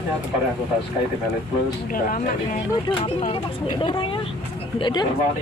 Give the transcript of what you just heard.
Kepada anggota SkyTeam Elite Plus. Udah lama ya naik kapal. Nggak ada orangnya. Nggak ada.